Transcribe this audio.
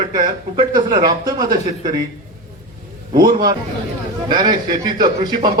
काय फुकट कसलं राबतोय माझा शेतकरी. ऊन वार नाही नाही, शेतीचं कृषी पंप.